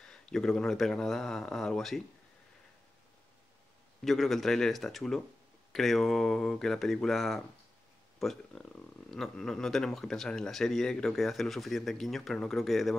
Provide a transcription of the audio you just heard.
Yo creo que no le pega nada a algo así. Yo creo que el tráiler está chulo. Creo que la película, pues no tenemos que pensar en la serie. Creo que hace lo suficiente en guiños, pero no creo que debamos.